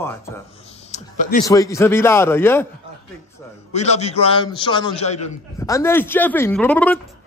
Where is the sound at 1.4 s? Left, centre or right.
Centre.